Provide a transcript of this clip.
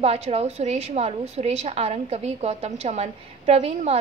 बाछड़ाऊ, सुरेश मालू, सुरेश आरंग, कवि गौतम चमन, प्रवीण मालू।